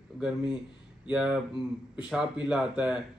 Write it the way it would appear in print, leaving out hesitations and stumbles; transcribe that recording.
गर्मी या पेशाब पीला आता है।